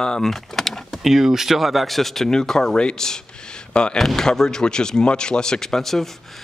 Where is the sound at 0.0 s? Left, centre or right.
Centre.